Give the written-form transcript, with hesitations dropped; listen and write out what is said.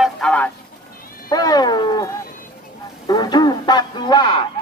Awas. Oh, 7-4-2.